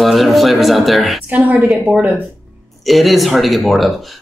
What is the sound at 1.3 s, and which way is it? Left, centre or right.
Speech, centre.